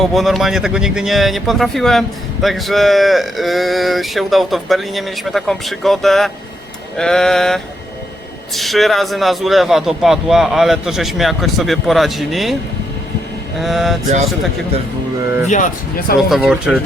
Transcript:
Bo normalnie tego nigdy nie potrafiłem, także się udało to w Berlinie, mieliśmy taką przygodę. Trzy razy nas ulewa dopadła, ale to żeśmy jakoś sobie poradzili. Co jeszcze takiego? Też był Wiatr, prosto w oczy.